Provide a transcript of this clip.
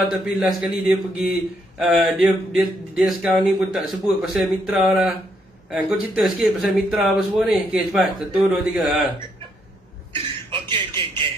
Tapi last kali dia pergi, dia sekarang ni pun tak sebut pasal Mitra lah. Kau cerita sikit pasal Mitra apa semua ni. Okey, cepat. 1, 2, 3. Ha. Okey.